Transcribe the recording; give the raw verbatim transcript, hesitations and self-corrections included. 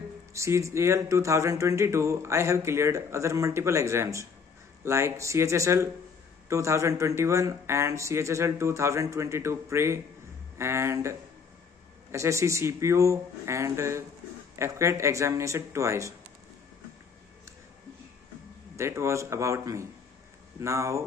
C G L two thousand twenty-two, I have cleared other multiple exams like C H S L two thousand twenty-one and C H S L two thousand twenty-two Pre and S S C C P O and F C A T examination twice. That was about me. Now.